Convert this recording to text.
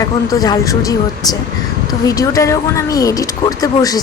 এখন তো ঝাল সুজি হচ্ছে। তো ভিডিওটা যখন আমি এডিট করতে বসেছি।